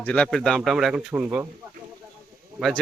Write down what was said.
জিলাপির দামটা আমরা এখন শুনবো। ভাই।